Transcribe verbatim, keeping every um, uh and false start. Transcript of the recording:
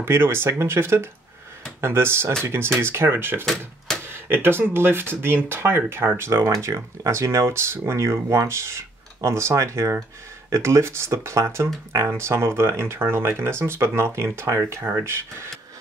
Torpedo is segment shifted, and this, as you can see, is carriage shifted. It doesn't lift the entire carriage though, mind you. As you note when you watch on the side here, it lifts the platen and some of the internal mechanisms, but not the entire carriage.